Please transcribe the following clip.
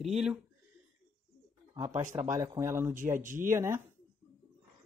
Trilho. O rapaz trabalha com ela no dia a dia, né?